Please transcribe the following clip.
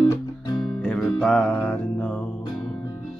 Everybody knows.